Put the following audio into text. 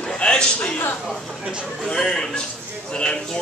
I actually learned that I'm more.